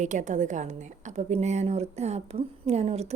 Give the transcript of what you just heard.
അത് കാണുന്നത്. അപ്പോൾ പിന്നെ ഞാനോർത്തു.